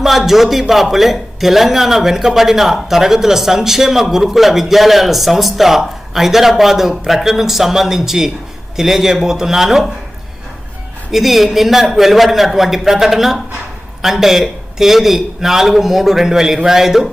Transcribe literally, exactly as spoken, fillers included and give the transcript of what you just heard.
జ్యోతిబా ఫులే తెలంగాణ వెనుకబడిన తరగతుల సంక్షేమ గురుకుల విద్యాలయాల సంస్థ హైదరాబాదు ప్రకటనకు సంబంధించి తెలియజేయబోతున్నాను. ఇది నిన్న వెలువడినటువంటి ప్రకటన, అంటే తేదీ నాలుగు మూడు రెండు వేల ఇరవై ఐదు.